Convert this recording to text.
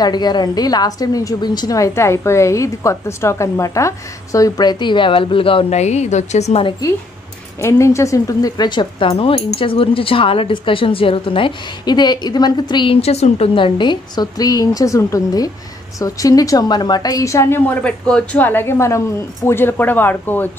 అడిగారండి. Last time నేను చూపించినవి అయితే అయిపోయాయి. ఇది కొత్త స్టాక్ అనమాట. సో ఇప్పుడైతే ఇవి అవైలబుల్గా ఉన్నాయి. ఇది వచ్చేసి మనకి ఎన్ని ఇంచెస్ ఉంటుంది ఇక్కడే చెప్తాను. ఇంచెస్ గురించి చాలా డిస్కషన్స్ జరుగుతున్నాయి. ఇది మనకి 3 ఇంచెస్ ఉంటుందండి. సో 3 ఇంచెస్ ఉంటుంది. సో చిన్ని చెంబు అనమాట. ఈశాన్య మూల పెట్టుకోవచ్చు, అలాగే మనం పూజలు కూడా వాడుకోవచ్చు.